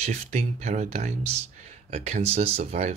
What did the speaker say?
Shifting Paradigms, a cancer survivor.